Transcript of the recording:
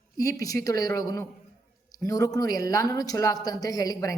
ಈ ಪಿಶ್ವಿ ತೊಳೆದ್ರೊಳಗೂ 100ಕ್ಕೆ 100 ಎಲ್ಲಾನು ಚಲೋ ಆಗ್ತದೆ ಅಂತ ಹೇಳಿಕ್ಕೆ ಬರಂಗಿಲ್ಲ.